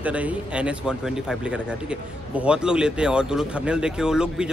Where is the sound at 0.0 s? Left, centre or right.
Centre.